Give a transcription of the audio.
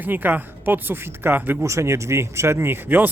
Technika, podsufitka, wygłuszenie drzwi przednich,